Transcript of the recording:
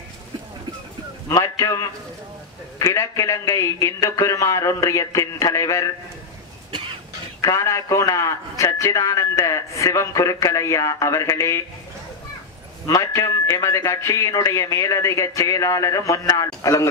மற்றும் கிழக்கிலங்கை இந்து குருமார் ஒன்றியத்தின் தலைவர் கானாகோனா சச்சிதானந்த சிவம் குருக்களையா அவர்களே, மற்றும் எமது கட்சியினுடைய மேலதிக செயலாளரும் முன்னாள்.